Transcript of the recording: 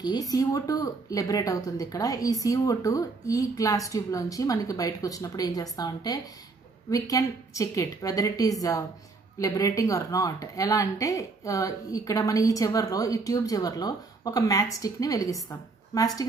CO2 liberate అవుతుంది ఇక్కడ. ఈ CO2 ఈ గ్లాస్ ట్యూబ్లోంచి మనకి బయటకు వచ్చినప్పుడు ఏం చేస్తామంటే we can check it whether it is liberating or not. ఎలా అంటే ఇక్కడ మన ఈ చివర్లో, ఈ ట్యూబ్ చివర్లో ఒక మ్యాచ్ స్టిక్ని వెలిగిస్తాం. Match stick.